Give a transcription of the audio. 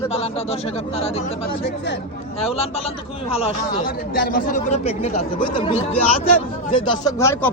পালানটা দর্শক আপনারা দেখতে পাচ্ছেন। হ্যাঁ, উলান পালান তো খুবই ভালো আসছে। আমার 1.5 মাসের উপরে প্রেগনেন্ট আছে, বুঝলেন? বীজ দেওয়া আছে, যে দর্শক ভাই।